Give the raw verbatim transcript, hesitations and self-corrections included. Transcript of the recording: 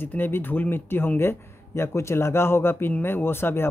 जितने भी धूल मिट्टी होंगे या कुछ लगा होगा पिन में वो सब यहाँ।